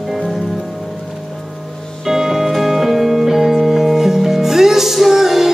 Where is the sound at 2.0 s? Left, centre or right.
Centre.